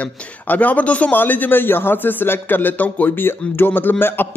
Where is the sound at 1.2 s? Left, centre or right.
Left.